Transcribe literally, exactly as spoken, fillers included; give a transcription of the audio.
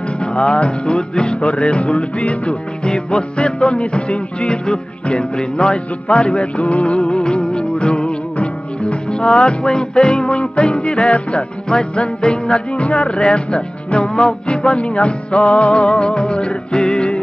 Ah, tudo estou resolvido e você tome sentido, que entre nós o páreo é duro. Aguentei muita indireta, mas andei na linha reta, não maldigo a minha sorte.